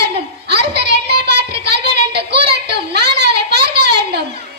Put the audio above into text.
வேண்டும். அரசர் என்னை பார்த்து கள்வன் என்று கூறட்டும், நான் அவரை பார்க்க வேண்டும்.